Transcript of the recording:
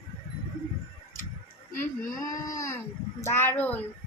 হুম, দারুণ।